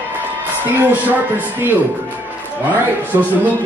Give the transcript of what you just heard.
Steel sharpens steel. All right, so salute.